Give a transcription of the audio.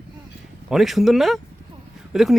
অনেক সুন্দর না? ওই দেখুন।